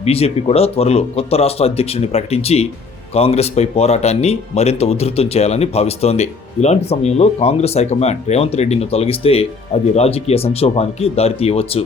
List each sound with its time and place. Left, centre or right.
0.0 s speech: left